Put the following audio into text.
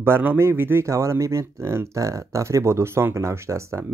برنامه ویدیویی که اول می‌بینید تفریح با دوستان که نوشته است.